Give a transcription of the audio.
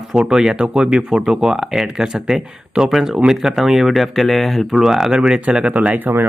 Photo या तो कोई भी फोटो को ऐड कर सकते हैं। तो फ्रेंड्स उम्मीद करता हूँ ये वीडियो आपके लिए हेल्पफुल हुआ। अगर वीडियो अच्छा लगा तो लाइक कमेंट।